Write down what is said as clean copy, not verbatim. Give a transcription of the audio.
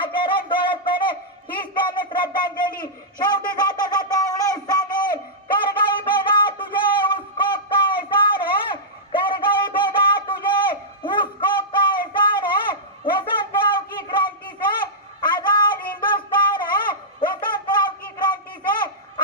आचरण डोळसपणे हीच त्यांना श्रद्धांजली. शेवटी जाता जाता एवढेच सांगेल, कर गई पैदा तुझे उसको का एहसान है, कर गई पैदा तुझे उसको का एहसान है, वसंतराव की क्रांति से आजाद हिंदुस्तान है, वसंतराव की क्रांति से.